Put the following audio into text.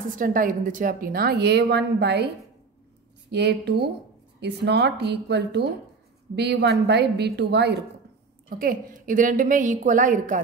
கன்சிஸ்டண்ட்டாக இருந்துச்சு அப்படின்னா a1 by a2 is not equal to b1 by b2வாக இருக்கும். ஓகே, இது ரெண்டுமே ஈக்குவலாக இருக்காது.